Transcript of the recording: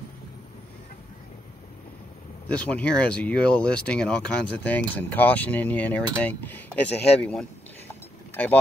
This one here has a yellow listing and all kinds of things and cautioning you and everything. It's a heavy one. I bought